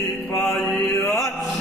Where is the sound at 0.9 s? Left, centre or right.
Left.